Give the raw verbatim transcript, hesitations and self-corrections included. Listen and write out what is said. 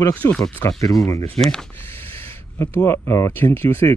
部落調査を使ってる部分ですね。あとは、研究成